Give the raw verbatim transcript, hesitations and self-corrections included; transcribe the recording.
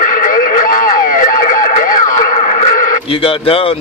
Stateside, I got down. You got down.